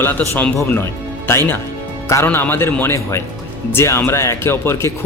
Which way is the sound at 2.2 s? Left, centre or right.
Left.